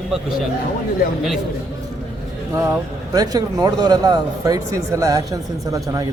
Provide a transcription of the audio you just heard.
ತುಂಬ ಖುಷಿ ಆಗ್ತದೆ. ಹೇಳಿ ಸರ್. ಪ್ರೇಕ್ಷಕರು ನೋಡಿದವರೆಲ್ಲ ಫೈಟ್ ಸೀನ್ಸ್ ಎಲ್ಲ, ಆ್ಯಕ್ಷನ್ ಸೀನ್ಸ್ ಎಲ್ಲ ಚೆನ್ನಾಗಿದೆ.